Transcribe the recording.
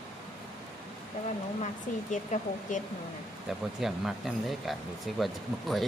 แต่ว่าหนูมัก47กับ67หนูนะ แต่พอเที่ยงมักยามใดก็รู้สึกว่าจะบ่ค่อย